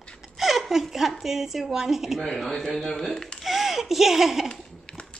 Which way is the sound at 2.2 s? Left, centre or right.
Centre.